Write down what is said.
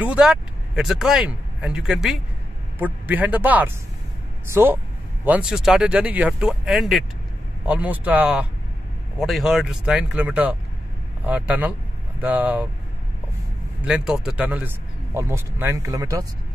Do that, it's a crime and you can be put behind the bars. So once you start a journey, you have to end it. Almost what I heard is 9 kilometer tunnel. The length of the tunnel is almost 9 kilometers.